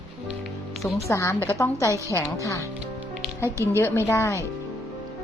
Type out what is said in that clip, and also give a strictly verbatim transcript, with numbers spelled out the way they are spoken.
สงสารแต่ก็ต้องใจแข็งค่ะ ให้กินเยอะไม่ได้